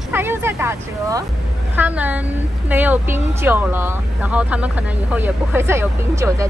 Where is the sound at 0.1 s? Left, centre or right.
Centre.